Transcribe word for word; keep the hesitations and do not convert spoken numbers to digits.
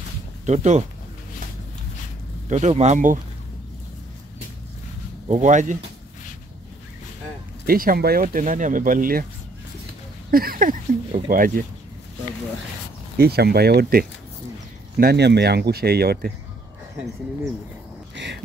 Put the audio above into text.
Toto. Toto, mambo. Uko aje? Hii shamba yote nani amepalilia? Uko aje? Baba. Hii shamba yote nani ameangusha hii yote? Si ni mimi.